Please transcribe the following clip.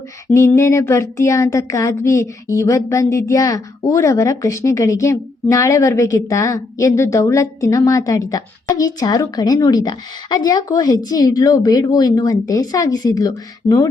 ನಿನ್ನೆನೆ ಬರ್ತೀಯಾ ಅಂತ ಕಾದ್ವಿ, ಇವತ್ತು ಬಂದಿದ್ಯಾ? ಊರವರ ಪ್ರಶ್ನೆಗಳಿಗೆ ನಾಳೆ ಬರಬೇಕಿತ್ತಾ ಎಂದು ದೌಲತ್ತಿನ ಮಾತಾಡಿದ. ಹಾಗೆ ಚಾರು ಕಡೆ ನೋಡಿದ. ಅದ್ಯಾಕೋ ಹೆಜ್ಜೆ ಇಡ್ಲೋ ಬೇಡವೋ ಎನ್ನುವಂತೆ ಸಾಗಿಸಿದ್ಲು. ನೋಡಿ.